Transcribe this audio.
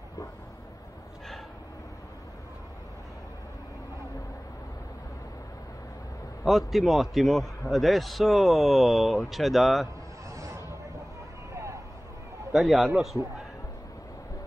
Ottimo, ottimo. Adesso c'è da tagliarlo su.